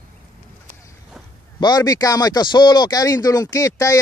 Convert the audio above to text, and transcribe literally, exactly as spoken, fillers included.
Barbikám, majd ha szólok, elindulunk két teljes.